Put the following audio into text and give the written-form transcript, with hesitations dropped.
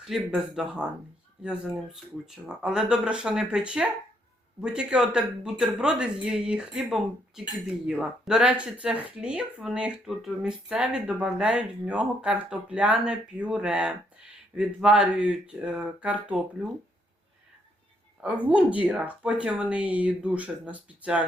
Хліб бездоганний. Я за ним скучила. Але добре, що не пече, бо тільки оте бутерброди з її хлібом тільки б їла. До речі, це хліб, в них тут місцеві додають в нього картопляне пюре. Відварюють картоплю в мундірах. Потім вони її душать на спеціальному.